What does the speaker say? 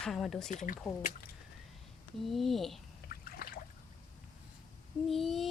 พามาดูสีชมพู นี่ นี่